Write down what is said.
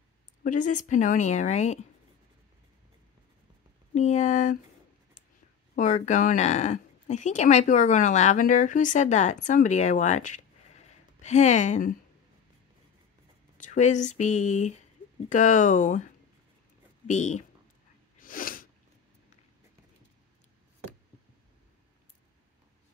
What is this? Pennonia, right? Nia Orgona. I think it might be Orgona Lavender. Who said that? Somebody I watched. Pen. TWSBI Go B.